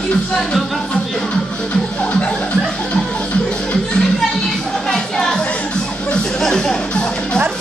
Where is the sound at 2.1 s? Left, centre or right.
Centre.